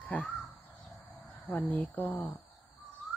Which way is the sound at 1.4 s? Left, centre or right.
Left.